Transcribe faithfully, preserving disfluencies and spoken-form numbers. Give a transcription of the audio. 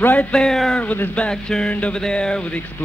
Right there, with his back turned over there with the explosion.